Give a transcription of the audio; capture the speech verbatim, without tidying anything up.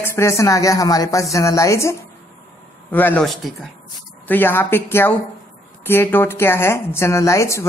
Expression आ गया हमारे पास generalise velocity का। तो यहाँ पे क्या के डॉट क्या है, जनरलाइज।